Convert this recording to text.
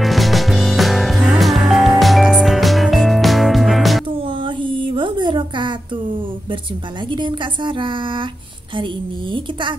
Hai, assalamualaikum warahmatullahi wabarakatuh. Berjumpa lagi dengan Kak Sarah. Hari ini kita